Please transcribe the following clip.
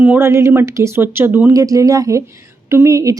मोड आलेली मटकी स्वच्छ धुवून घेतलेली आहे. तुम्ही इथे.